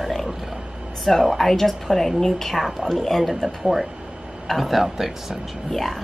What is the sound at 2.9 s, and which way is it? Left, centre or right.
Speech, centre.